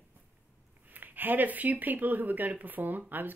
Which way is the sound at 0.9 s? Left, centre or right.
Right.